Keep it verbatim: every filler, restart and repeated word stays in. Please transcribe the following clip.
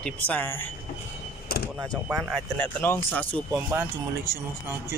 ទីផ្សារបងណាចង់បានអាចតំណតំណងសាកសួរពំបានជាមួយលេខខ្ញុំក្នុង។